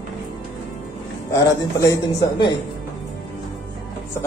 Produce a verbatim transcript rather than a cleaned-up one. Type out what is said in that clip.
Para din pala itong sa ano eh. Sa